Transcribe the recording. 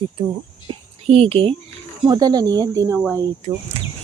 ಹೀಗೆ ಮೊದಲನೆಯ ದಿನವಾಯಿತು.